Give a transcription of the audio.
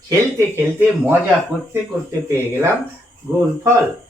খেলতে খেলতে মজা করতে করতে পেয়ে গেলাম গুণফল।